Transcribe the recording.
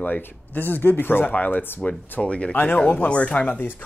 This is good because pro pilots would totally get a kick out of I know at one point we were talking about these.